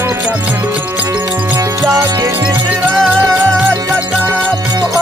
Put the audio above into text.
जागे निद्रा जगा।